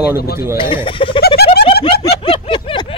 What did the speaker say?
வந்து பிடிச்சிருவாரு.